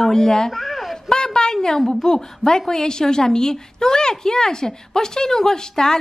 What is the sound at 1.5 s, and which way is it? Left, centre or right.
A woman's voice, centre.